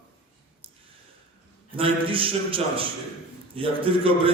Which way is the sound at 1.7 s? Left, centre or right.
Centre.